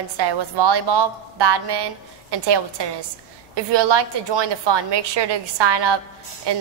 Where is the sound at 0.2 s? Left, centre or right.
Right.